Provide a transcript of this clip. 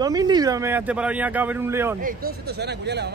2000 libras me gasté para venir acá a ver un león. Ey, todos estos se van a culiar a la mamá.